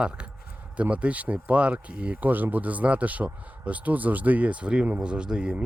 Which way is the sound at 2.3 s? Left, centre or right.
Right.